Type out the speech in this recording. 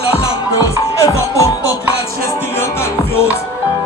Long bros. Ever bumbo class, just till you're confused.